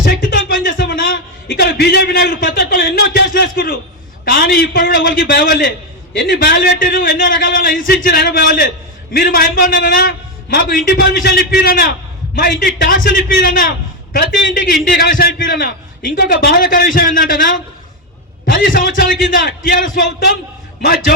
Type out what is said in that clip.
శక్తితో పనిచేస్తామన్నా. ఇక్కడ బీజేపీ నాయకులు ప్రతి ఒక్కరు ఎన్నో కేసులు వేసుకున్నారు, కానీ ఇప్పుడు కూడా వాళ్ళకి భయపడలే. ఎన్ని భయాలు పెట్టారు, ఎన్నో రకాల హింసించారు, అయినా భయపడలే. మీరు మా ఎంబన్నారన్నా, మాకు ఇంటి పర్మిషన్లు ఇప్పిరన్నా, మా ఇంటి ట్యాక్సులు ఇప్పిరన్నా, ప్రతి ఇంటికి ఇంటి కనెక్షన్ ఇప్పిరన్నా. ఇంకొక బాధాకర విషయం ఏంటంటేనా, 10 సంవత్సరాల కింద టీఆర్ఎస్ ప్రభుత్వం మా